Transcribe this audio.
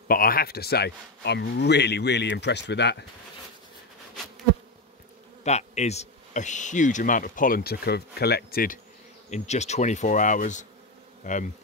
But I have to say, I'm really, really impressed with that. That is a huge amount of pollen to have collected in just 24 hours.